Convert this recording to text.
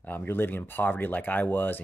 You're living in poverty like I was.